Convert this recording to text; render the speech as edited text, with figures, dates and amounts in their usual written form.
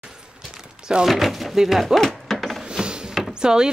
So I'll leave that. Whoa. So I'll leave